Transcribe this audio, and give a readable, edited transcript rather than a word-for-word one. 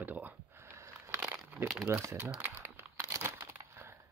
いとこ。で、グラスやな。